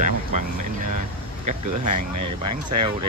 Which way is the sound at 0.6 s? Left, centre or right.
Right.